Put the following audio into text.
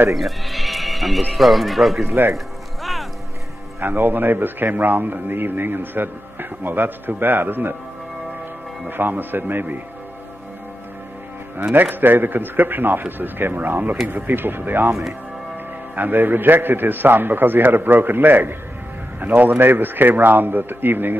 Riding it, and was thrown and broke his leg. And all the neighbors came round in the evening and said, "Well, that's too bad, isn't it?" And the farmer said, "Maybe." And the next day, the conscription officers came around looking for people for the army, and they rejected his son because he had a broken leg. And all the neighbors came round that evening.